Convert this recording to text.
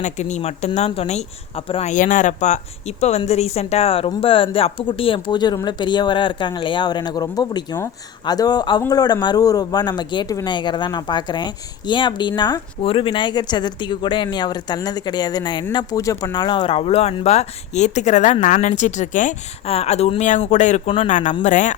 எனக்கு நீ மட்டும்தான் துணை. அப்புறம் ஐயனாரப்பா. இப்போ வந்து ரீசெண்டாக ரொம்ப வந்து அப்புக்குட்டி என் பூஜை ரூமில் பெரியவராக இருக்காங்க இல்லையா, அவர் எனக்கு ரொம்ப பிடிக்கும். அதோ அவங்களோட மறு உருவமாக நம்ம கேட்டு விநாயகரை தான் நான் பார்க்குறேன். ஏன் அப்படின்னா ஒரு விநாயகர் சதுர்த்திக்கு கூட என்னை அவர் தள்ளினது கிடையாது. நான் என்ன பூஜை பண்ணாலும் அவர் அவ்வளோ அன்பாக ஏற்றுக்கிறதா நான் நினச்சிட்டு இருக்கேன். அது உண்மையாக கூட இருக்கும்னு நான் நம்புகிறேன்.